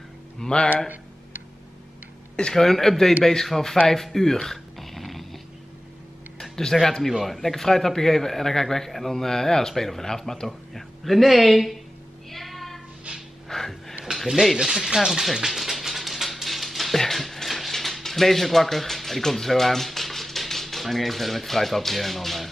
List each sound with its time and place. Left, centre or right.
0.4 s speech: left
2.5 s a man's voice: centre
3.8 s a sound: centre
6.5 s a man's voice: centre
7.1 s a man's voice: centre
12.3 s a sound: centre
14.6 s speech: centre
15.5 s music: centre
17.0 s a sound: centre
18.0 s speech: centre